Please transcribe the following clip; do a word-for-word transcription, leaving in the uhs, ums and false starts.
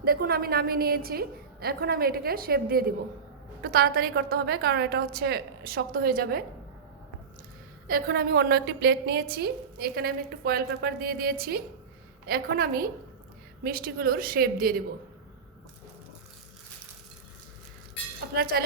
দেখুন, আমি নামিয়ে নিয়েছি। এখন আমি এটাকে শেপ দিয়ে দিব। একটু তাড়াতাড়ি করতে হবে, কারণ এটা হচ্ছে শক্ত হয়ে যাবে। এখন আমি অন্য একটি প্লেট নিয়েছি, এখানে আমি একটু ফয়েল পেপার দিয়ে দিয়েছি। এখন আমি মিষ্টিগুলোর শেপ দিয়ে দেব। আপনার চাইলে।